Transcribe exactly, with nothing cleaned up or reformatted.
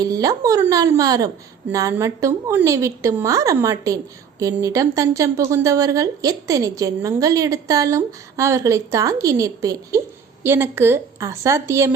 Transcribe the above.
எல்லாம் ஒரு நாள் மாறும். நான் மட்டும் உன்னை விட்டு மாற மாட்டேன். என்னிடம் தஞ்சம் புகுந்தவர்கள் எத்தனை ஜென்மங்கள் எடுத்தாலும் அவர்களை தாங்கி நிற்பேன். எனக்கு அசாத்தியம்.